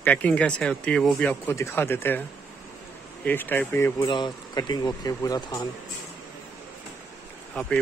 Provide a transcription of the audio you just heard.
Packing कैसे होती है वो भी आपको दिखा देते हैं। इस टाइप में ये पूरा कटिंग होके पूरा थान। आप।